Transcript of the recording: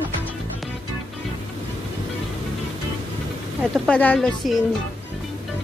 Ito pala, Lucine.